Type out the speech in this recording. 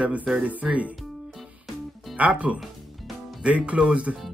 7:33. Apple, they closed